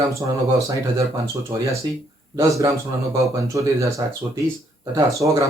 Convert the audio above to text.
ગ્રામ સોનાનો ભાવ 60,584, 10 ગ્રામ સોનાનો ભાવ 75,730 તથા 100 ગ્રામ.